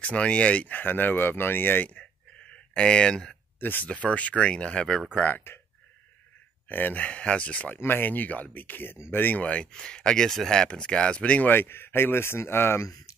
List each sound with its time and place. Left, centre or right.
0.0 s speech: centre
3.5 s speech: left; by 5.0 s centre
5.1 s speech: left
6.7 s speech: left
11.5 s speech: left